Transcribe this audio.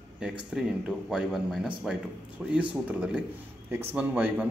X3 into y1 minus y2. So ಈ ಸೂತ್ರದಲ್ಲಿ x1 y1.